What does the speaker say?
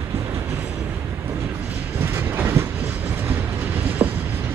(no speech)